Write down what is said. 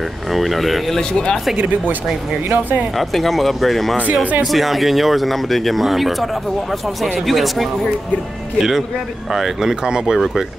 And we know that. Yeah, unless you, I say get a big boy screen from here. You know what I'm saying? I think I'm gonna upgrade mine. You see what I'm saying? You see how I'm getting yours and I'm gonna get mine, bro. You started off at Walmart. That's what I'm saying. If you get a screen from here, get a. You do? Grab it. All right, let me call my boy real quick.